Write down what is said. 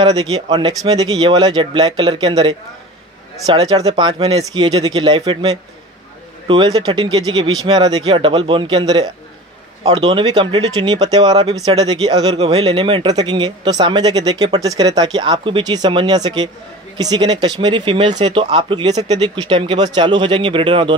देखिए। और नेक्स्ट में देखिए ये वाला jet black colour के अंदर है, 4.5 से 5 महीने इसकी एज है। देखिए लाइफ वेट में 12 से 13 kg के बीच में आ रहा है देखिए, और डबल बोन के अंदर है। और दोनों भी कम्प्लीटली चुन्नी पत्ते वगैरह भी सेट है। देखिए अगर कोई भाई लेने में इंटरेस्ट रखेंगे तो सामने जाके देख के परचेस करें ताकि आपको भी चीज़ समझ में आ सके। किसी के ने कश्मीरी फीमेल्स है तो आप लोग ले सकते थे, कुछ टाइम के बाद चालू हो जाएंगे ब्रीडर। और दोनों।